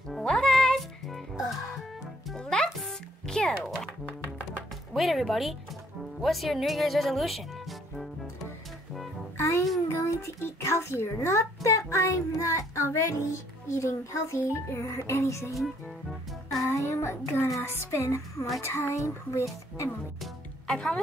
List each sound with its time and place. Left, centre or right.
0.2 s music: centre
2.3 s music: centre
4.9 s speech: centre
9.4 s music: left
9.8 s a child's voice: left
15.5 s music: centre
16.8 s child singing: left
17.6 s speech: left
20.7 s a woman's voice: centre